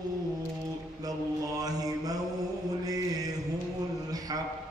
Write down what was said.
إلى الله موليهم الحق.